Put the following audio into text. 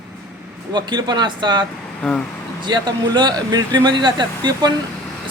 वकील पण असतात. जे आता मुलं मिलिटरीमध्ये जातात ते पण.